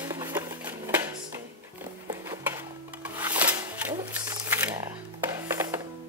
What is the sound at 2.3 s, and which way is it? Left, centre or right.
Music, centre.